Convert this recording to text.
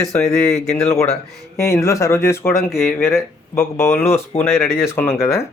ఇది గింజలు కూడా ఇందులో సర్వ్ చేసుకోవడానికి వేరే ఒక బౌల్లో స్పూన్ అవి రెడీ చేసుకున్నాం కదా.